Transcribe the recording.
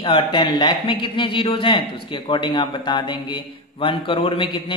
10 लाख में कितने जीरोज हैं तो उसके अकॉर्डिंग आप बता देंगे। 1 करोड़ में कितने